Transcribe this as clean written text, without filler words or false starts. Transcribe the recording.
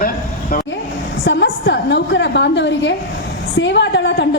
ಸಮಸ್ತ ನೌಕರ ಬಾಂಧವರಿಗೆ ಸೇವಾದಳ ತಂಡ.